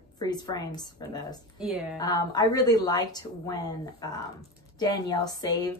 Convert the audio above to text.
Freeze frames for those. Yeah. I really liked when Danielle saved